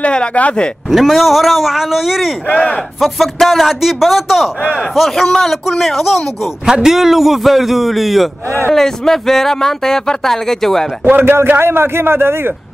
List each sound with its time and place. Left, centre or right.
0.0 s speech: left
0.8 s a man's voice: centre
2.5 s speech: left
3.0 s a man's voice: centre
11.1 s speech: right
11.4 s a man's voice: right